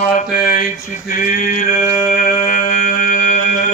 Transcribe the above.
Matei citire.